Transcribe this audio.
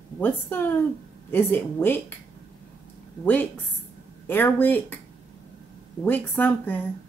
What's the, is it Wick? Wicks? Airwick? Wick something.